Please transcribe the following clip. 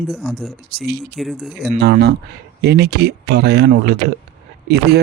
അത് ചെയ്യിക്കരുത് എന്നാണ് എനിക്ക് പറയാനുള്ളത്. ഇത്.